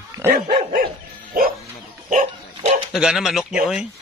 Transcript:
Ay. Nagana manok niyo, oy.